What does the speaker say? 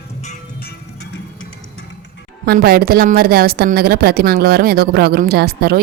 మన పైడితల్లి అమ్మవారి దేవస్థానం దగ్గర ప్రతి మంగళవారం ఏదో ఒక ప్రోగ్రామ్ చేస్తారు.